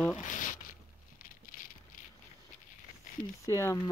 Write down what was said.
Si se.